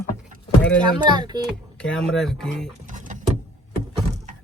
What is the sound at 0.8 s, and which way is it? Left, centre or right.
Speech, centre.